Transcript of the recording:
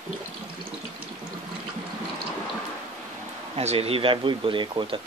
Ezért hívják bugyborékoltat.